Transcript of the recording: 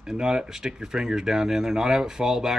And not have to stick your fingers down in there, not have it fall back.